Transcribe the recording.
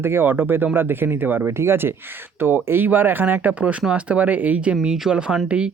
থেকে অটোপে তোমরা দেখে নিতে পারবে, ঠিক আছে। তো এইবার এখানে একটা প্রশ্ন আসতে পারে, এই যে মিউচুয়াল ফান্ডটি।